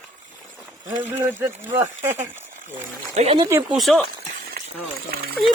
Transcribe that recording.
May Bluetooth ba? Ay, ano to yung puso? Oo. Ano yung